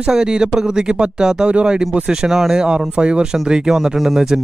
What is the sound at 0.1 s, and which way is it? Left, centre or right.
Speech, centre.